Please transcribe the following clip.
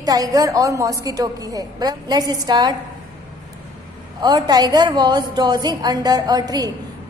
Tiger और mosquito की है। Let's start. A tiger was dozing under a tree.